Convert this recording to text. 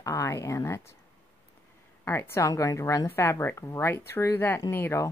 eye in it. All right, so I'm going to run the fabric right through that needle.